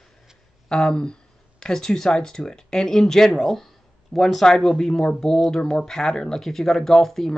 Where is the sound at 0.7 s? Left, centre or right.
Left.